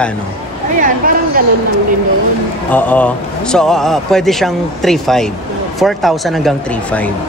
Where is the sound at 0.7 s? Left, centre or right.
Right.